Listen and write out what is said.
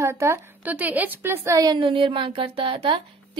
હતા, તો તે H+ આયનનું નિર્માણ કરતા હતા.